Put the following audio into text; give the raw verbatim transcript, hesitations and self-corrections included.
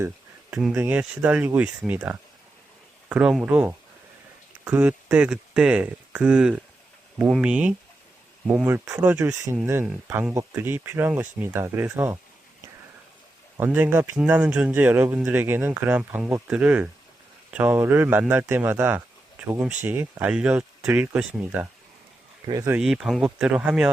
등등에 시달리고 있습니다. 그러므로 그때그때 그 몸이 몸을 풀어줄 수 있는 방법들이 필요한 것입니다. 그래서 언젠가 빛나는 존재 여러분들에게는 그러한 방법들을 저를 만날 때마다 조금씩 알려드릴 것입니다. 그래서 이 방법대로 하면